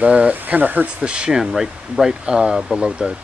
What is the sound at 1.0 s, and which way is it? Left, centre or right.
Speech, centre.